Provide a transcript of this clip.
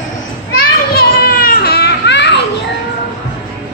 How are you?